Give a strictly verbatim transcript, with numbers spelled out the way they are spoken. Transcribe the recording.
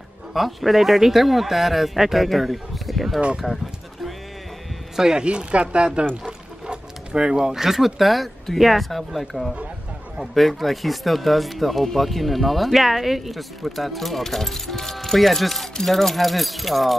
Huh? Were they dirty? They weren't that as that Okay, good. dirty. Okay, good. They're okay. So yeah, he got that done very well. Just with that, do you Yeah. guys have like a, a big, like he still does the whole bucking and all that? Yeah. It, Just with that too? Okay. But yeah, just let him have his uh,